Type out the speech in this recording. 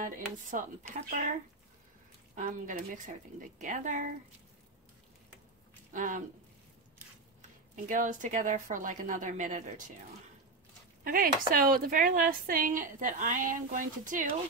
Add in salt and pepper. I'm going to mix everything together. And get all this together for like another minute or two. Okay, so the very last thing that I am going to do